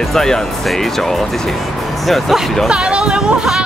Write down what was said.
真係有人死咗之前，因為塞住咗。大佬你冇嚇。